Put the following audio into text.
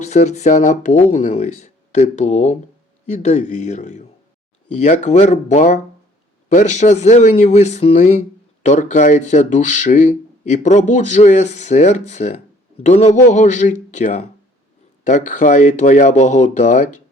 Серця наповнились теплом і довірою. Як верба, перша зелені весни торкається душі і пробуджує серце до нового життя, так хай і твоя благодать.